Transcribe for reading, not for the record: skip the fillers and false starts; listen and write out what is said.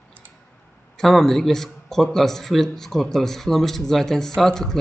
Tamam dedik ve kodları sıfırlamıştık zaten. Sağ tıkla.